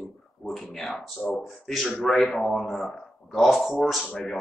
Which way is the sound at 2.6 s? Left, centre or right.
Centre.